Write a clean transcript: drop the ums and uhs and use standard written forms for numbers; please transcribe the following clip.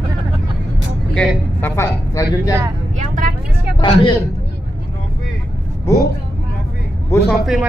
Oke, Safa, selanjutnya. Ya, yang terakhir siapa? Terakhir. Bu Sofi.